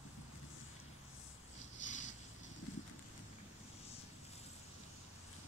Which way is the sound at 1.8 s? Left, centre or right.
Centre.